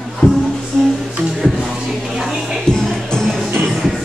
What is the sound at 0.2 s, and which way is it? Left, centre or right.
Music, centre.